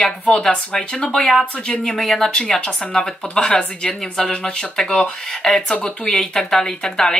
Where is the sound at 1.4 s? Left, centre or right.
Left.